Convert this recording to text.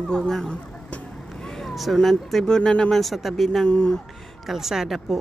Bunga, oh. So, nantibo na naman sa tabi ng kalsada po.